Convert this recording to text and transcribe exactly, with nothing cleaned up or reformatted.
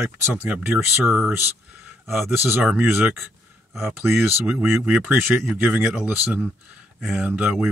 Typed something up, dear sirs, uh, this is our music. Uh, please, we, we, we appreciate you giving it a listen, and uh, we